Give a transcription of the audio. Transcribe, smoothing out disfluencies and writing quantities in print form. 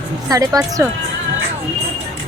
550।